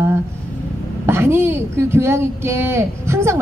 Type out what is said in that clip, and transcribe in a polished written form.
많이 그 교양 있게 항상.